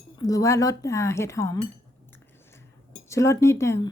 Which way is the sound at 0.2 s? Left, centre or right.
Centre.